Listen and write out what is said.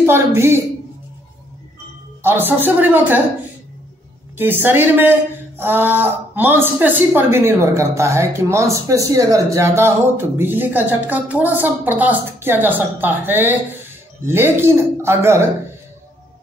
पर भी। और सबसे बड़ी बात है कि शरीर में मांसपेशी पर भी निर्भर करता है कि मांसपेशी अगर ज़्यादा हो तो बिजली का झटका थोड़ा सा बर्दाश्त किया जा सकता है, लेकिन अगर।